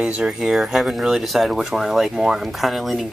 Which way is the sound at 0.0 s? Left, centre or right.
Centre.